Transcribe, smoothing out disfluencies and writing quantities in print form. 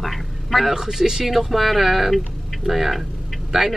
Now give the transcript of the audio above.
Waar. Maar is hij nog maar, nou ja, bijna.